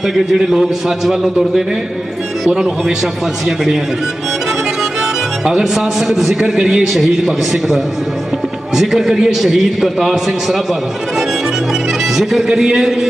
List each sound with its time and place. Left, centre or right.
0.0 s a man's voice: centre
3.4 s a man's voice: centre
5.4 s a man's voice: centre